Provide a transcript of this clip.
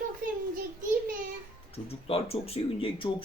Çok sevinecek değil mi? Çocuklar çok sevinecek, çok.